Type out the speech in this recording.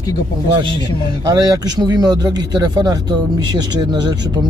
Po prostu właśnie. Ale jak już mówimy o drogich telefonach, to mi się jeszcze jedna rzecz przypomniała.